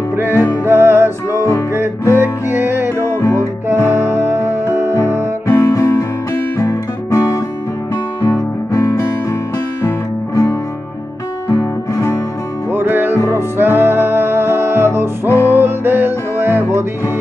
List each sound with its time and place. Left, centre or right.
0.1 s music: right
5.5 s music: left
12.7 s music: right
15.2 s music: left
15.6 s music: right